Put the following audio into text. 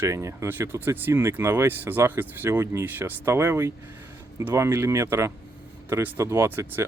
Значить, оце цінник на весь захист всього дніща. Сталевий 2 мм, 320 це.